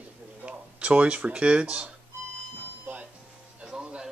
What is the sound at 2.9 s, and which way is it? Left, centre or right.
Music, right.